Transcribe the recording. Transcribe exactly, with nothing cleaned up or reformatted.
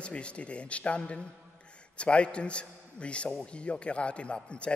Wie ist die Idee entstanden? Zweitens, wieso hier gerade im Appenzell?